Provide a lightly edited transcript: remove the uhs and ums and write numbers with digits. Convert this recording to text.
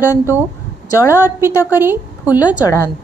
କରନ୍ତୁ, ଜଳ ଅର୍ପିତ କରି ଫୁଲ ଚଢ଼ାନ୍ତୁ।